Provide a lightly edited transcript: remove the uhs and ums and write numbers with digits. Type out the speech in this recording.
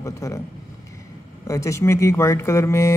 पत्थर है। चश्मे की वाइट कलर में।